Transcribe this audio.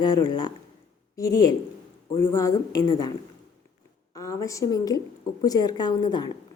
പിരിയൽ ഒഴിവാകും എന്നതാണ്. ആവശ്യമെങ്കിൽ ഉപ്പ് ചേർക്കാവുന്നതാണ്.